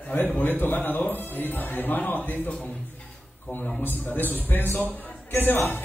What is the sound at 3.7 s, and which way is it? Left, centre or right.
A man's voice, left.